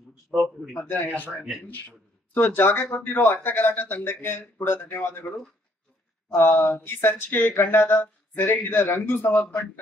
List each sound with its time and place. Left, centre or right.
0.7 s speech: left